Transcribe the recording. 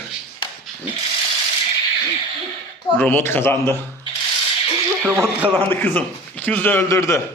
Robot kazandı. Robot kazandı kızım. İkimizi de öldürdü.